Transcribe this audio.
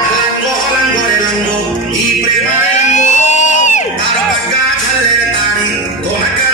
లంగో లంగో రే లంగో, ఈ ప్రేమ లంగో, तार पग्गा झल्लेर तारी।